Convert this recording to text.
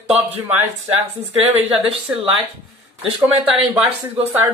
Top demais. Já se inscreva aí, já deixa esse like. Deixa um comentário aí embaixo se vocês gostaram.